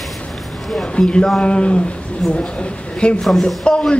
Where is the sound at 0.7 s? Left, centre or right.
Centre.